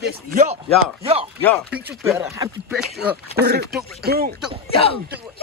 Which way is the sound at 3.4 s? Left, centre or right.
Right.